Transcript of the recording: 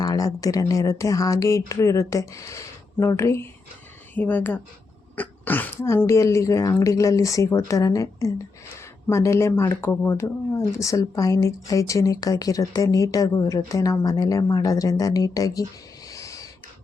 ಹಾಳಾಗ್ದಿರನೇ ಇರುತ್ತೆ, ಹಾಗೆ ಇಟ್ಟರೂ ಇರುತ್ತೆ. ನೋಡಿರಿ, ಇವಾಗ ಅಂಗಡಿಗಳಲ್ಲಿ ಸಿಗೋ ಥರನೇ ಮನೇಲೇ ಮಾಡ್ಕೋಬೋದು. ಅದು ಸ್ವಲ್ಪ ಹೈಜಿನಿಕ್ ಆಗಿರುತ್ತೆ, ನೀಟಾಗೂ ಇರುತ್ತೆ. ನಾವು ಮನೇಲೇ ಮಾಡೋದ್ರಿಂದ ನೀಟಾಗಿ.